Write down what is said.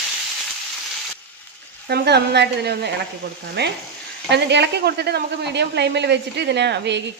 നമുക്ക് നന്നായിട്ട് ഇതിനെ ഒന്ന് ഇളക്കി കൊടുക്കാമേ. എന്നിട്ട് ഇളക്കി കൊടുത്തിട്ട് നമുക്ക് മീഡിയം ഫ്ലെയിമിൽ വെച്ചിട്ട് ഇതിനെ വേവിക്കാം.